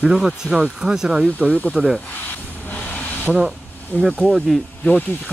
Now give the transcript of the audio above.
色が違う機関車がいるということで、この梅小路蒸気機関。